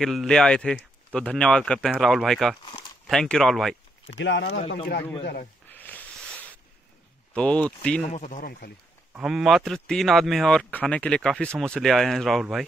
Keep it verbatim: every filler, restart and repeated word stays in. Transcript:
ले आए थे, तो धन्यवाद करते हैं राहुल भाई का। Thank you Rahul भाई। गिला आना था तुम गिरा गिर। तो तीन समोसा धरम खाली। हम मात्र तीन आदमी हैं और खाने के लिए काफ़ी समोसे ले आए हैं राहुल भाई।